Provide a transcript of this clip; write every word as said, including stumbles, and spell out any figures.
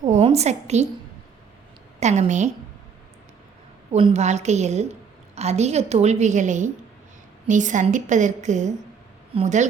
ஓம் சக்தி. தங்கமே, உன் வாழ்க்கையில் அதிக தோல்விகளை நீ சந்திப்பதற்கு முதல்.